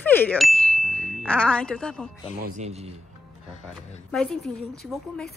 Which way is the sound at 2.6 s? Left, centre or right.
Centre.